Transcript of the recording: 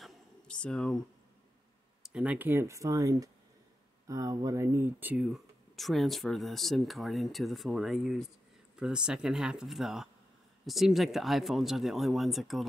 So, and I can't find what I need to transfer the SIM card into the phone I used for the second half of the... It seems like the iPhones are the only ones that go to